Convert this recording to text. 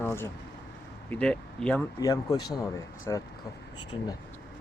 Alacağım. Bir de yem koysan oraya. Serhat üstünden.